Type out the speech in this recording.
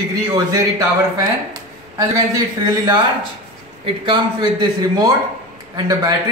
Degree Ozeri tower fan. As you can see, it's really large. It comes with this remote and the battery.